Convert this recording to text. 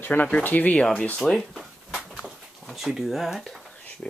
Turn up your TV, obviously. Once you do that, you should be